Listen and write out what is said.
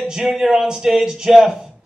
Jr. on stage, Jeff.